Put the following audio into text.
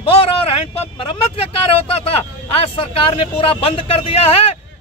Bore और handpump मरम्मत का कार्य होता था, आज सरकार ने पूरा बंद कर दिया है।